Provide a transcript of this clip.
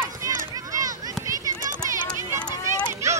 Go.